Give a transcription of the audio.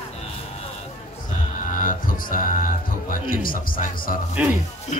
សាធុ សាធុ បាទ ជាផ្សព្វផ្សាយកុសលទាំងអស់គ្នា។